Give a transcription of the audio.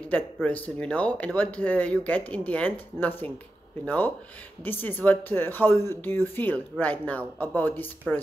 That person, you know, and what you get in the end? Nothing, you know. This is what how do you feel right now about this person.